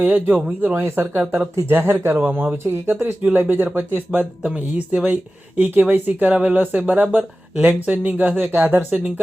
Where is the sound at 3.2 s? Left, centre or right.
Right.